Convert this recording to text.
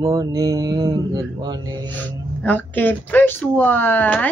Morning, good morning. Okay, first one.